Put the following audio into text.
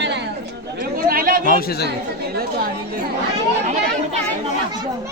मावशीचं घे.